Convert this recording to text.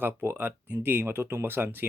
Po at hindi matutumbasan si